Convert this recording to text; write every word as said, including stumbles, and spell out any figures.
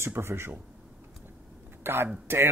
Superficial. God damn.